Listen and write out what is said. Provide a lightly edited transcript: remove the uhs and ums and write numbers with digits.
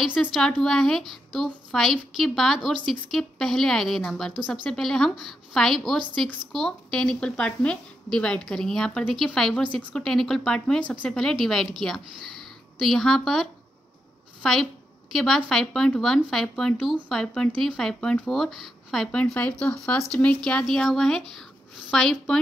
से स्टार्ट हुआ है तो 5 के बाद और 6 के पहले आएगा ये नंबर। तो सबसे पहले हम 5 और 6 को 10 इक्वल पार्ट में डिवाइड करेंगे। यहाँ पर देखिए 5 और 6 को 10 इक्वल पार्ट में सबसे पहले डिवाइड किया, तो यहाँ पर 5 के बाद 5.1, 5.2, 5.3, 5.4, 5.5। तो फर्स्ट में क्या दिया हुआ है, 5.